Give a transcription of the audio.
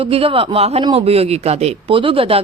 വാഹനം ഉപയോഗിക്കാതെ പൊതുഗതാഗതം.